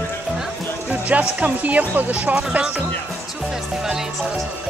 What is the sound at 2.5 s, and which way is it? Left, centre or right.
Speech, right.